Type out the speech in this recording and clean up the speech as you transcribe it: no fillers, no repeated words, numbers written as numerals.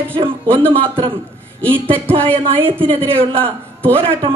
ലക്ഷ്യം ഒന്ന് മാത്രം, ഈ തെറ്റായ നയത്തിനെതിരെയുള്ള പോരാട്ടം.